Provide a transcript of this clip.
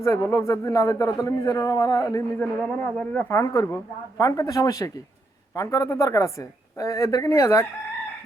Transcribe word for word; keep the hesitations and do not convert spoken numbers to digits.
যাইব, লোক যদি না যাইতে পারে তাহলে মিজানুর রহমান মিজানুর রহমান আজহারীরা ফান্ড করবো। ফান্ড করতে সমস্যা কি? ফান্ড করা তো দরকার আছে, এদেরকে নিয়ে যাক।